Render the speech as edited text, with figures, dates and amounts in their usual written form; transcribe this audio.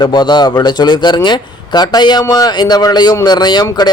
ரூபாய் தான் விலை சொல்லியிருக்காருங்க. கட்டாயமாக இந்த விலையும் நிர்ணயம் கிடையாது.